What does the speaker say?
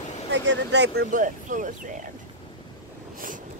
I got a diaper butt full of sand.